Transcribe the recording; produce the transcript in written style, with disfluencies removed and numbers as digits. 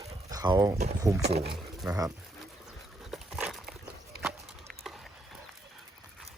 เขาคุมฝูงนะครับ